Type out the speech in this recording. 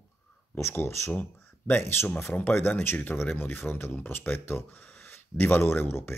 lo scorso, beh, insomma, fra un paio d'anni ci ritroveremo di fronte ad un prospetto di valore europeo.